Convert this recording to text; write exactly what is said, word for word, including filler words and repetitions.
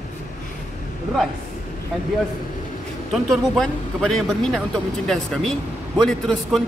Rice and B L C. Tuan-tuan dan puan, kepada yang berminat untuk merchandise kami, boleh terus contact.